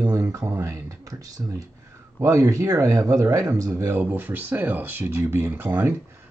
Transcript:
Inclined. Purchase other. While you're here, I have other items available for sale, should you be inclined.